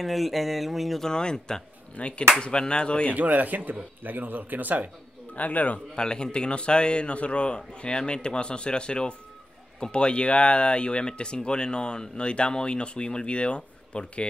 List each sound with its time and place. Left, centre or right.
0.0 s a sound: centre
1.0 s speech: centre
2.0 s speech: left
3.2 s speech: right
5.3 s a man's voice: left
5.9 s speech: left